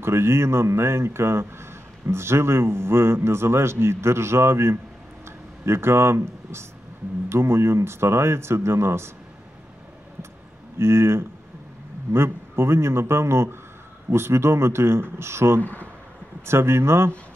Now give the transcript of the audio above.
Україна, ненька, жили в незалежній державі, яка, думаю, старається для нас. І ми повинні, напевно, усвідомити, що ця війна.